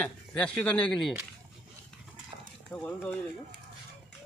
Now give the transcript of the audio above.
Rescue करने के लिए।